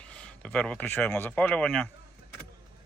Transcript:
Тепер виключаємо запалювання.